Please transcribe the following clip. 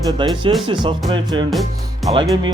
దయచేసి సబ్స్క్రైబ్ చేయండి. అలాగే మీ